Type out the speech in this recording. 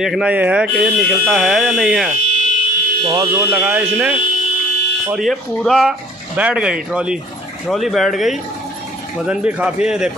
देखना यह है कि ये निकलता है या नहीं है। बहुत ज़ोर लगाया इसने और ये पूरा बैठ गई ट्रॉली बैठ गई। वज़न भी काफ़ी है। देखो।